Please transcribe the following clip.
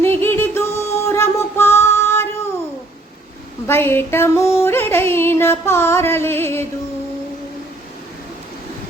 Ngidi దూరము పారు బయట మూరెడైన పారలేదు.